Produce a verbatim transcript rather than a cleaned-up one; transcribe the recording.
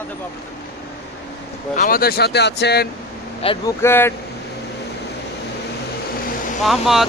আমাদের সাথে আছেন অ্যাডভোকেট মোহাম্মদ।